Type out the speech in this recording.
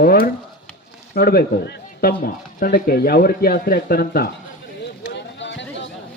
ನೋಡಬೇಕು ತಮ್ಮ ತಂಡಕ್ಕೆ ಯಾವ ರೀತಿಯ ಆಸರೆ ಆಗ್ತಾರಂತ.